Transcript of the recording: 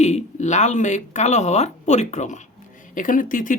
লাল মেঘ কালো হওয়ার পরিক্রমা। এখানে তিথি।